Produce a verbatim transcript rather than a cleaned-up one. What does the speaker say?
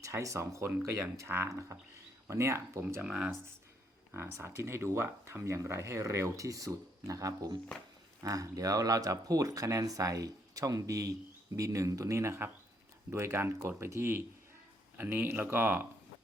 ใช้ สอง คนก็ยังช้านะครับ วันนี้ผมจะมา สาธิตให้ดูว่าทำอย่างไรให้เร็วที่สุดนะครับผม เดี๋ยวเราจะพูดคะแนนใส่ช่อง B บี หนึ่ง ตัวนี้นะครับ โดยการกดไปที่ อันนี้แล้วก็